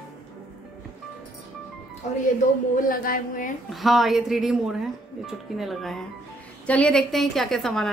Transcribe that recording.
और ये दो मोर लगाए हुए हैं। हाँ, ये 3D मोर है, ये चुटकी ने लगाए हैं। चलिए देखते हैं क्या क्या सामान।